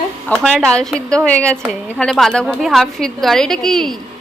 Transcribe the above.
ওখানে ডাল সিদ্ধ হয়ে গেছে, এখানে বাঁধাকপি হাফ সিদ্ধ। আর এটা কি?